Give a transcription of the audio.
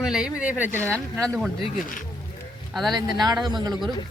நிலையும் இதே பிரச்சனை தான் நடந்து கொண்டிருக்குது. அதால் இந்த நாடகம் எங்களுக்கு ஒரு